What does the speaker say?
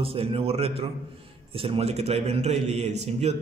El nuevo retro es el molde que trae Ben Reilly, el symbiote.